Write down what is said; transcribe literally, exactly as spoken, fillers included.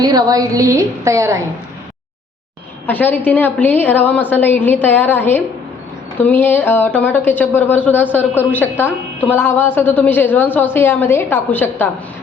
आपली रवा इडली ही तयार आहे. अशा रीतीने आपली रवा मसाला इडली तयार आहे. तुम्ही हे टोमॅटो केचपबरोबर सुद्धा सर्व करू शकता. तुम्हाला हवा असेल तर तुम्ही शेजवान सॉसही यामध्ये टाकू शकता.